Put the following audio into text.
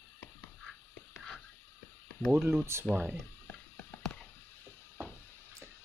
Modulo 2.